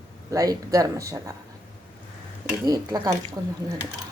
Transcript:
Light garam masala. ఇది ఇట్లా కలుపుకుందాం.